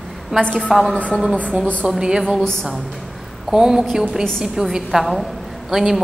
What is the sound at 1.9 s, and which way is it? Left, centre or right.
Speech, centre.